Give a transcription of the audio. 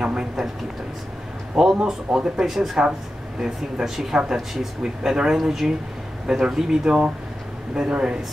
Aumenta el clítoris. Almost all the patients have the thing that she have, that she's with better energy, better libido, better.